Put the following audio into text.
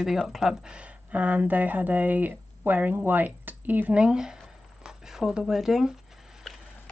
The yacht club, and they had a wearing white evening before the wedding.